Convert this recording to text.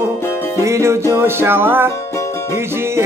Filho de Oxalá e de